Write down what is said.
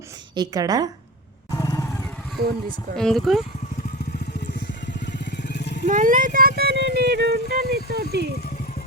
ఇక్కడ. ఫోన్ తీసుకో. ఎందుకు? మళ్ళీ తాత, నేను ఈడ ఉంటా నీతోటి.